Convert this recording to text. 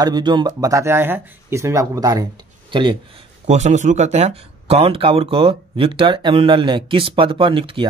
हर video में बताते आए हैं, इसमें भी आपको बता रहे हैं। चलिए क्वेश्चन को शुरू करते हैं। काउंट कावूर को विक्टर एमनुअल ने किस पद पर नियुक्त किया?